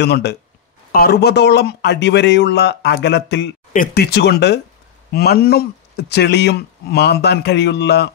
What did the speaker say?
വരുന്നുണ്ട്. 60ഓളം അടിവരെയുള്ള അകലത്തിൽ എത്തിച്ചുകൊണ്ട് മണ്ണും ചെളിയും മാന്താൻ കഴിയുള്ള.